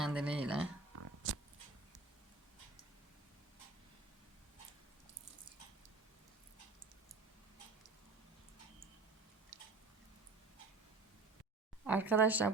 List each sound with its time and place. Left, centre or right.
0.0 s speech: centre
0.9 s a sound: right
11.9 s speech: centre